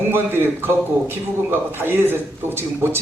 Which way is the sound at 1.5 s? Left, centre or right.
Right.